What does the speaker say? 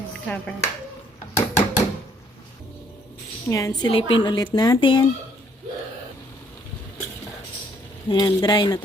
Cover. Yan, silipin ulit natin. Yan, dry na.